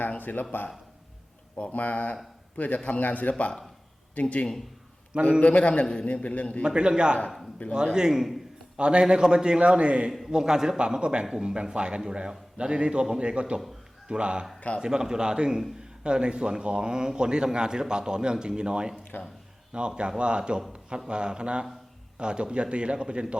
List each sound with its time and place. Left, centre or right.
0.2 s speech: left
1.7 s a man's voice: left
6.2 s a man's voice: left
6.6 s speech: right
7.6 s speech: left
7.9 s a man's voice: centre
9.6 s speech: right
10.1 s a man's voice: centre
10.3 s a man's voice: centre
11.3 s a man's voice: centre
20.0 s speech: right